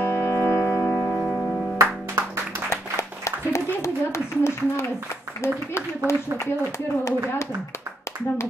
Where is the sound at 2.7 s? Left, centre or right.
Left.